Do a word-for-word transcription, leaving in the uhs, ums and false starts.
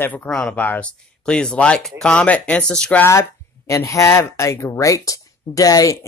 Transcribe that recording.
Safe from coronavirus. Please like, comment, and subscribe, and have a great day.